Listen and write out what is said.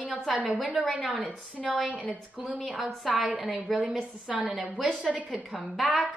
Outside my window right now and it's snowing and it's gloomy outside and I really miss the sun and I wish that it could come back.